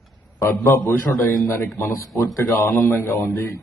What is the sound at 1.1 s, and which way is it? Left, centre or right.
Speech, left.